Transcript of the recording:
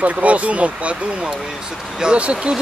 Подрос, подумал, подумал, и все-таки я все-таки.